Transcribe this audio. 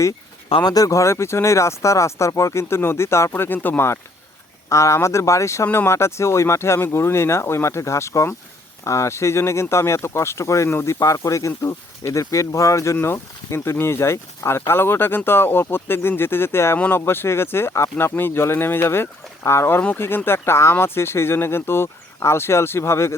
আমাদের ঘরের পিছনেই রাস্তা, রাস্তার পর কিন্তু নদী, তারপরে কিন্তু মাঠ। আর আমাদের বাড়ির সামনেও মাঠ আছে, ওই মাঠে আমি গরু নিই না, ওই মাঠে ঘাস কম। আর সেই জন্য কিন্তু আমি এত কষ্ট করে নদী পার করে কিন্তু এদের পেট ভরার জন্য কিন্তু নিয়ে যাই। আর কালো গরুটা কিন্তু ওর প্রত্যেক দিন যেতে যেতে এমন অভ্যাস হয়ে গেছে, আপনা আপনি জলে নেমে যাবে। আর ওর মুখে কিন্তু একটা আম আছে, সেই জন্য কিন্তু আলসি আলসিভাবে।